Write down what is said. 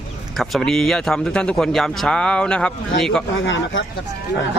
ครับสวัสดีญาติธรรมทุกท่านทุกคนยามเช้านะครับ นี่ก็ งานนะครับ